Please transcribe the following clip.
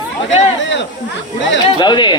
जाऊ दे.